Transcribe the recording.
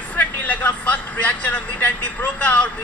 Different नहीं लग रहा। फर्स्ट रिएक्शन है Mi 10T Pro का और।